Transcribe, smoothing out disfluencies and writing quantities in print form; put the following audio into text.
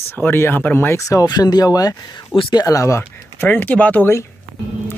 और यहाँ पर माइक्स का ऑप्शन दिया हुआ है। उसके अलावा फ्रंट की बात हो गई।